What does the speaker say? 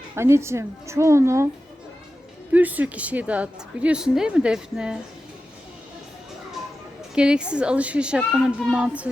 Anneciğim, çoğunu bir sürü kişiye dağıttık. Biliyorsun değil mi Defne? Gereksiz alışveriş yapmanın bir mantığı.